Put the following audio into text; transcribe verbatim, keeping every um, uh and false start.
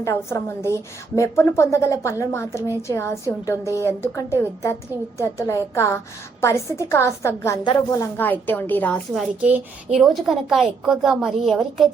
అవసరం ఉంది. మెప్పును పొందగల పనులు మాత్రమే చేయాల్సి ఉంటుంది. ఎందుకంటే విద్యార్థిని విద్యార్థుల యొక్క పరిస్థితి కాస్త గందరగోళంగా అయితే ఉంది రాశి వారికి. ఈ రోజు కనుక ఎక్కువగా మరి ఎవరికైతే.